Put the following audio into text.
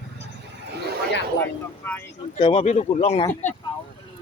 ยากลง แต่ว่าพี่ต้องขุดร่องนะ